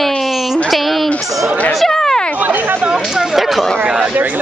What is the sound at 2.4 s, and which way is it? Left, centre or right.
Speech, right.